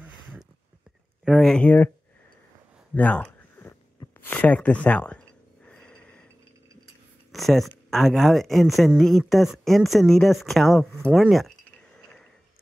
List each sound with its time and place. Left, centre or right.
1.3 s speech: centre
2.9 s a sound: centre
4.3 s speech: centre
5.7 s snort: centre
7.3 s speech: centre